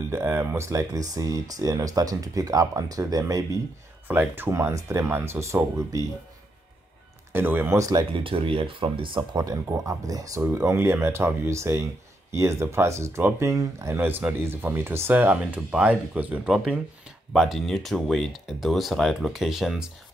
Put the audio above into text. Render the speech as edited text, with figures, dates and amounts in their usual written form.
Most likely see it, starting to pick up until there maybe for like 2 months, 3 months or so will be, we're most likely to react from the support and go up there. So only a matter of you saying, yes, the price is dropping. I know it's not easy for me to sell, I mean to buy, because we're dropping, but you need to wait at those right locations.